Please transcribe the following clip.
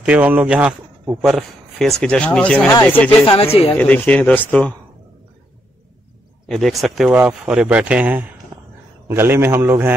तो हम लोग यहाँ ऊपर फेस के जस्ट नीचे में है, देख लीजिए। ये देखिए दोस्तों, ये देख सकते हो आप। और ये बैठे हैं, गले में हम लोग हैं।